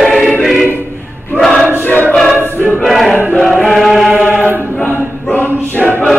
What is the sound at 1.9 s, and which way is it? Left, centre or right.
Choir, left.